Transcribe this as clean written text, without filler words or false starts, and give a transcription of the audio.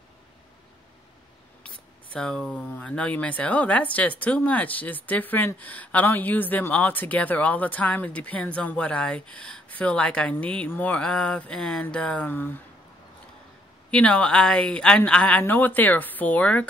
So I know you may say, oh, that's just too much. It's different. I don't use them all together all the time. It depends on what I feel like I need more of. And, you know, I know what they are for.